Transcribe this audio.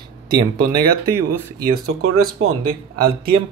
Tiempos negativos, y esto corresponde al tiempo.